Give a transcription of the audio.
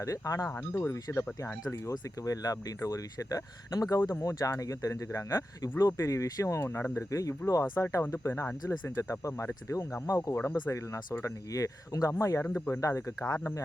ஆனால் அந்த ஒரு விஷயத்தை பற்றி அஞ்சலி யோசிக்கவே இல்லை அப்படின்ற ஒரு விஷயத்த நம்ம கௌதமும் ஜானகியும் தெரிஞ்சுக்கிறாங்க. இவ்வளோ பெரிய விஷயம் நடந்திருக்கு, இவ்வளோ அசால்ட்டாக வந்து இப்போ அஞ்சலி செஞ்ச தப்பை மறைச்சிட்டு உங்கள் அம்மாவுக்கு உடம்பு சரியில்லை நான் சொல்கிறேன், நீ உங்கள் அம்மா இறந்து போயிருந்தா அதுக்கு காரணமே.